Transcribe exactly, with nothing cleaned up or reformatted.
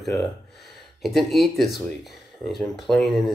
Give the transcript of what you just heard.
Uh, he didn't eat this week. And he's been playing in his.